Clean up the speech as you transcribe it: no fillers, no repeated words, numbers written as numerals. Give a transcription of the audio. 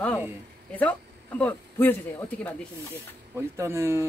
예. 그래서 한번 보여주세요. 어떻게 만드시는지. 일단은.